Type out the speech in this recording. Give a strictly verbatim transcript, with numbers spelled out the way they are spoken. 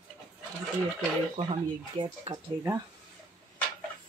ये को हम ये गैप काट लेगा।